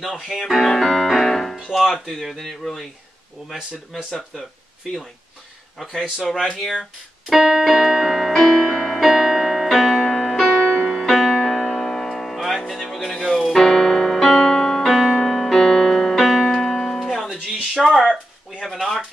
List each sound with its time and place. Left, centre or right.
0.0 s speech: centre
3.9 s speech: centre
6.7 s speech: centre
8.3 s music: centre
12.9 s keyboard: centre
17.1 s music: centre
17.8 s speech: centre
18.1 s a sound: right